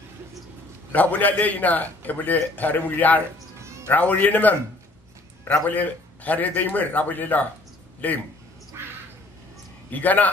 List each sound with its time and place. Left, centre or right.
0.9 s a man's voice: left
8.8 s duck: right
9.8 s a man's voice: left